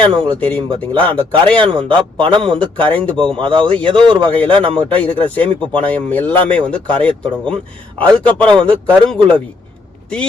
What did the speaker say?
உங்களுக்கு தெரியும் பார்த்தீங்களா? அந்த கரையான் வந்தால் பணம் வந்து கரைந்து போகும். அதாவது ஏதோ ஒரு வகையில் நம்மகிட்ட இருக்கிற சேமிப்பு பணம் எல்லாமே வந்து கரைய தொடங்கும். அதுக்கப்புறம் வந்து கருங்குளவி, தீ